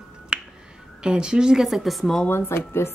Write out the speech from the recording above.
And she usually gets like the small ones, like this.